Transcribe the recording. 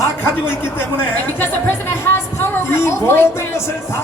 다 가지고 있기 때문에 And because the president has power over 이 all five branches, 모든 것을 다.